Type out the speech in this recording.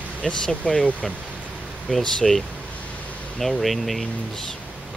Is Subway open? We'll see. No rain means.